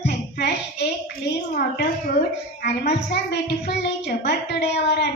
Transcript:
Thing: fresh air, clean water, food, animals and beautiful nature. But today our